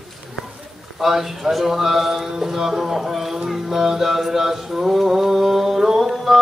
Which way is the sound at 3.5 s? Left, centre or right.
Centre.